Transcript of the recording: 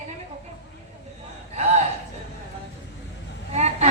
எல்லாமே கொக்கரை. ஆ.